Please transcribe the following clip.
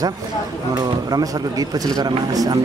हाम्रो रमेश सरको गीत पछिल्लो क्रममा।